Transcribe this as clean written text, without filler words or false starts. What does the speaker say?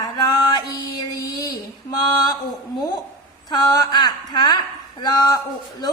รออีรี มออุมุ ทออะทะ รออุลุ